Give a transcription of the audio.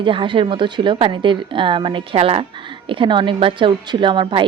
যে হাঁসের মতো ছিল পানিতে মানে খেলা। এখানে অনেক বাচ্চা উঠছিল, আমার ভাই।